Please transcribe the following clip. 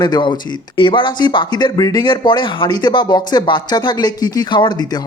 দেওয়া উচিত। এবার আসি পাখিদের ব্রিডিংয়ের পরে হাঁড়িতে বা বক্সে বাচ্চা থাকলে কি কি খাবার দিতে হয়।